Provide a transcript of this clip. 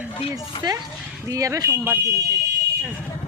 দিয়ে এসছে, দিয়ে যাবে সোমবার দিনকে।